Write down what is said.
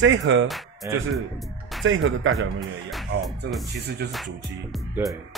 这一盒就是这一盒的大小有没有一样？哦，这个其实就是主机。对。